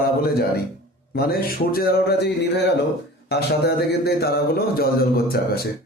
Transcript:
বলে জানি। মানে সূর্যের আলোটা যেই নিভে গেল, আর সাথে সাথে কিন্তু এই তারাগুলো জ্বলজ্বল করছে আকাশে।